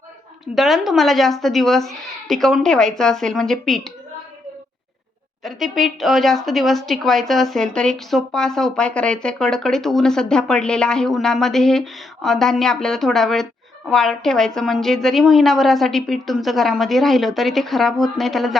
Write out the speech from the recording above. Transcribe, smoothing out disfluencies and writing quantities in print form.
दळण तुम्हाला जास्त दिवस टिकवून ठेवायचं असेल म्हणजे पीठ, तर ते पीठ जास्त दिवस टिकवायचं असेल तर एक सोपा असा उपाय करायचा आहे. कडकडीत ऊन सध्या पडलेलं आहे, उन्हामध्ये हे धान्य आपल्याला थोडा वेळ वाळत ठेवायचं, म्हणजे जरी महिनाभरासाठी पीठ तुमचं घरामध्ये राहिलं तरी ते खराब होत नाही, त्याला.